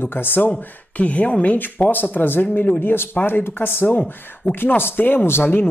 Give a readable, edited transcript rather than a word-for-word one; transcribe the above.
Educação que realmente possa trazer melhorias para a educação. O que nós temos ali no